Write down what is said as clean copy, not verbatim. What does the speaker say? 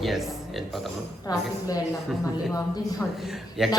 Yes, వెళ్ళిపోతాము. Traffic లో వెళ్ళాము, మళ్ళీ వామిటింగ్ అవుతుంది.